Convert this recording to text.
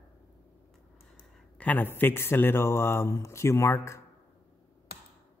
Kind of fix a little Q mark.